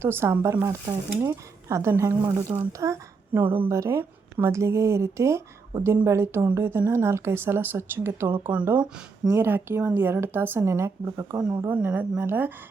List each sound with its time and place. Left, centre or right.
0.0 s speech: right
3.3 s a woman's voice: right
3.7 s speech: right
11.3 s a woman's voice: right